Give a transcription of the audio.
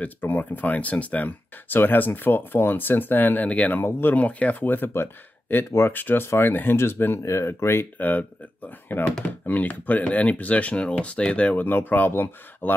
It's been working fine since then. So it hasn't fallen since then. And again, I'm a little more careful with it, but it works just fine. The hinge has been great. You know, I mean, you can put it in any position and it will stay there with no problem. A lot